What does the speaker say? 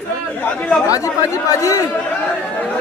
पाजी पाजी पाजी।